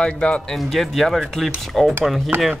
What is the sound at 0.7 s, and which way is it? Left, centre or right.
Speech, centre.